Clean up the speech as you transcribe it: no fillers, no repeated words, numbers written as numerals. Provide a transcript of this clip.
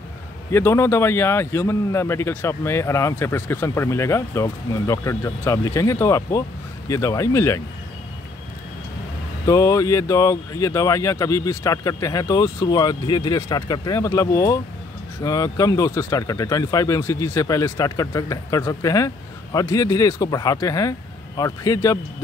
ये दोनों दवाइयाँ human medical shop में आराम से प्रिस्क्रिप्शन पर मिलेगा। डॉक्टर जब साहब लिखेंगे तो आपको ये दवाई मिल जाएंगी। तो ये दवाइयाँ कभी भी स्टार्ट करते हैं तो शुरुआत धीरे धीरे स्टार्ट करते हैं, मतलब वो कम डोज से स्टार्ट करते हैं, 25 mcg से पहले स्टार्ट कर सकते हैं और धीरे धीरे इसको बढ़ाते हैं। और फिर जब